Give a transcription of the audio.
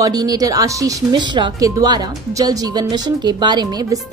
Coordinator Ashish Mishra के द्वारा जल जीवन मिशन के बारे में विस्तार।